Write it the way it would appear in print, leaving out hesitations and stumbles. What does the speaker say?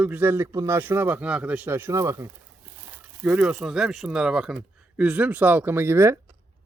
Güzellik bunlar. Şuna bakın arkadaşlar. Şuna bakın. Görüyorsunuz değil mi? Şunlara bakın. Üzüm salkımı gibi.